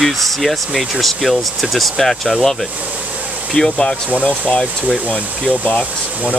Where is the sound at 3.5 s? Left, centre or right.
Centre.